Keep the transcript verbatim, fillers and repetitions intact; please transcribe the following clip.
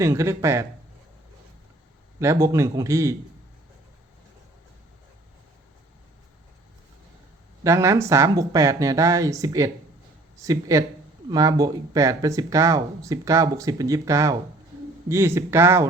หนึ่งคือเลขแปด และบวกหนึ่งคงที่ ดังนั้นสามบวกแปดเนี่ยได้สิบเอ็ด สิบเอ็ดมาบวกอีกแปดเป็นสิบเก้า สิบเก้าบวกสิบเป็นยี่สิบเก้า ยี่สิบเก้า